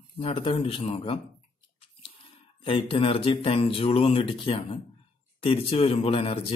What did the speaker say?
ഇനി അടുത്ത കണ്ടീഷൻ നോക്കാം. Light energy 10 joule വന്നിടിക്കുകയാണ്. തിരിച്ചു വരുമ്പോൾ എനർജി